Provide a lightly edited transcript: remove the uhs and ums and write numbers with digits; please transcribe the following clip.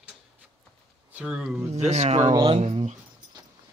Through this square one.